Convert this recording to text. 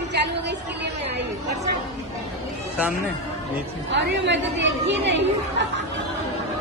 चालू हो गई, इसके लिए मैं आई। सामने नीचे। अरे मैं तो देखी नहीं।